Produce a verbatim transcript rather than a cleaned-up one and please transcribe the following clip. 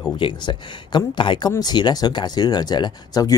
好認識。咁但係今次咧想介紹呢兩隻咧，就完。